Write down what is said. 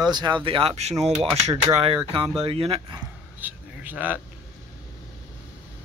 Does have the optional washer dryer combo unit. So there's that.